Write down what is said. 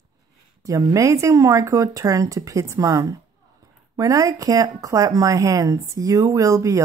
The amazing Marco turned to Pete's mom. "When I clap my hands, you will be